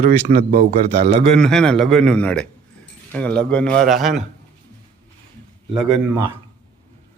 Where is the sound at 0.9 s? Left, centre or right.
Right.